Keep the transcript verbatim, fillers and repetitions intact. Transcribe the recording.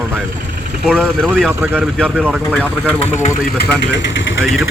ഉണ്ടായത്. ഇപ്പോൾ നിരവധി യാത്രക്കാർ, വിദ്യാർത്ഥികളടക്കമുള്ള യാത്രക്കാർ വന്നു പോകുന്ന ഈ ബസ് സ്റ്റാൻഡിൽ.